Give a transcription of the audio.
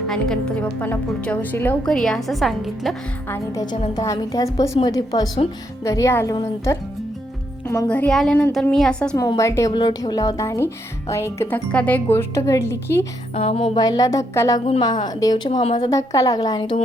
आणि गणपती बाप्पांना पुढच्या वर्षी लवकर या असं सांगितलं. आणि त्याच्यानंतर आम्ही त्याच बसमध्ये बसून घरी आलो. नंतर मग घरी आल्यानंतर मी असाच मोबाईल टेबलवर ठेवला होता आणि एक धक्कादायक गोष्ट घडली की मोबाईलला धक्का लागून देवच्या मामाचा धक्का लागला आणि तो.